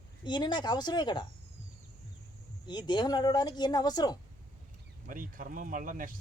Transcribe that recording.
ఇవన్నీ నాకు అవసరం ఇక్కడ. ఈ దేహం నడవడానికి ఇవన్నీ అవసరం. మరి ఈ కర్మ మళ్ళీ నెక్స్ట్.